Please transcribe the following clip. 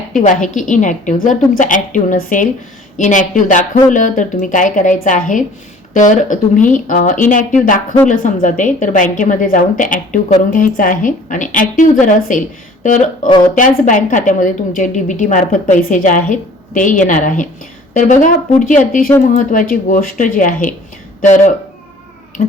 Active आहे की inactive. जर तुमचं ॲक्टिव्ह नसेल, इनॲक्टिव्ह दाखवलं, तर तुम्ही काय करायचं आहे? तर तुम्ही इनॲक्टिव्ह दाखवलं समजा ते, तर बँकेमध्ये जाऊन ते ॲक्टिव्ह करून घ्यायचं आहे आणि ॲक्टिव्ह जर असेल तर त्याच बँक खात्यामध्ये तुमचे DBT मार्फत पैसे जे आहेत ते येणार आहे. तर बघा, पुढची अतिशय महत्त्वाची गोष्ट जी आहे तर